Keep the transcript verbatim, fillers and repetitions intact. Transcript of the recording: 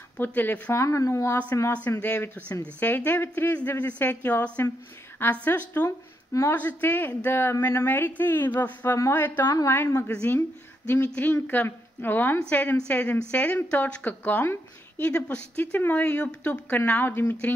По телефона нула осем осем девет осемдесет и девет тридесет деветдесет и осем, а също можете да ме намерите и в моят онлайн магазин Димитринка Лом седем седем седем точка ком и да посетите моя YouTube канал Димитринка.